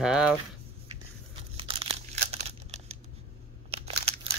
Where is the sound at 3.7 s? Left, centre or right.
Centre.